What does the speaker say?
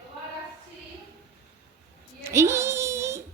এই।